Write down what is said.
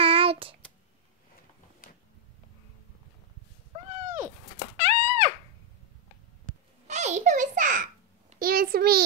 Wait. Ah! Hey, who is that? It was me.